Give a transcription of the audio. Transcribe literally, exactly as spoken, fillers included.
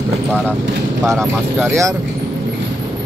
Prepara para mascarear.